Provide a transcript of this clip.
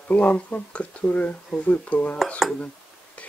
Планку, которая выпала отсюда.